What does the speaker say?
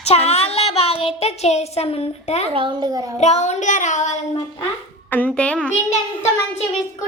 చాలా బాగా అయితే చేసామన్నమాట. రౌండ్గా రావాలన్నమాట. అంతే. పిండి ఎంత మంచి.